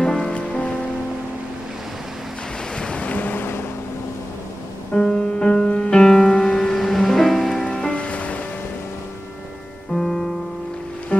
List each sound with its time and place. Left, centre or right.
0.0 s music: centre
2.8 s waves: left
4.9 s music: centre
7.9 s music: left
9.9 s music: centre